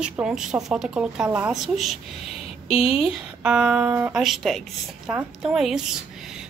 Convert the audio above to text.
Prontos, só falta colocar laços e as tags, tá? Então é isso.